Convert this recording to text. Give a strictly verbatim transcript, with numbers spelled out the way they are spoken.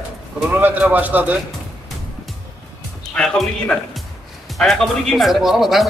Kronometre başladı. Ayakkabını giymedim. Ayakkabını giymedim. Seni bağlama ben.